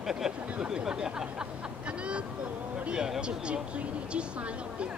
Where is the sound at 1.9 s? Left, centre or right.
Centre.